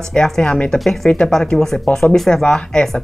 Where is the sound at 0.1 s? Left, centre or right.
Centre.